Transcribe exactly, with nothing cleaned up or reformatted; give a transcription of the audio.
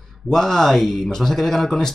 ¡Guay! ¿Nos vas a querer ganar con esto?